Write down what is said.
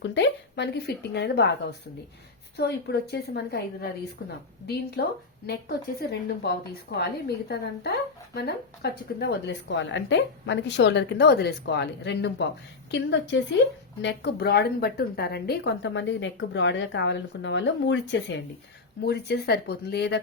తీసుకుంటే మనకి ఫిట్టింగ్ అనేది బాగా వస్తుంది. సో ఇప్పుడు వచ్చేసి మనకి 5.5 తీసుకుందాం. దీంట్లో నెక్ వచ్చేసి 2.25 తీసుకోవాలి. మిగతాదంతా మనం ఖర్చు కింద వదిలేసుకోవాలి, అంటే మనకి షోల్డర్ కింద వదిలేసుకోవాలి 2.25. కింద వచ్చేసి నెక్ బ్రాడ్ని బట్టి ఉంటారండి. కొంతమంది నెక్ బ్రాడ్గా కావాలనుకున్న వాళ్ళు 3 ఇచ్చేసేయండి, 3 ఇచ్చేసి సరిపోతుంది. లేదా